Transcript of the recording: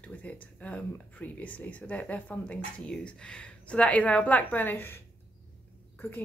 With it previously, so they're fun things to use. So that is our Black Burnish cooking.